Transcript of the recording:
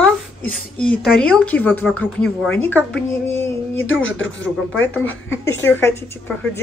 И тарелки вот вокруг него, они как бы не дружат друг с другом. Поэтому, если вы хотите похудеть,